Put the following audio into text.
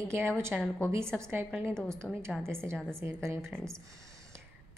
किया है वो चैनल को भी सब्सक्राइब कर लें, दोस्तों में ज़्यादा से ज़्यादा शेयर करें फ्रेंड्स।